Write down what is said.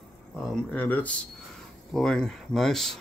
And it's blowing nice